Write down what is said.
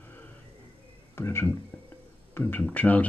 Put him some trousers.